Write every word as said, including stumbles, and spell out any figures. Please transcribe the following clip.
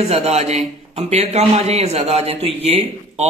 ज़्यादा आ जाएं, एम्पेयर कम आ जाए या ज़्यादा आ जाए, तो ये।